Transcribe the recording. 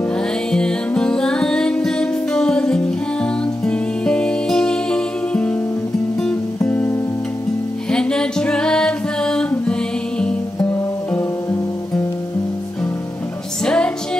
I am a lineman for the county, and I drive the main roads, searching.